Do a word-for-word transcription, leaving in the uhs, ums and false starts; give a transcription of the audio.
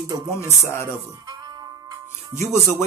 The woman side of her. You was away.